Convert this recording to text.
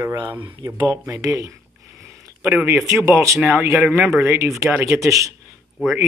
Your bolt may be. But it would be a few bolts now. You got to remember that you've got to get this where